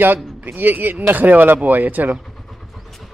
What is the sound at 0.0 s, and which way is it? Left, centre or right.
Speech, right.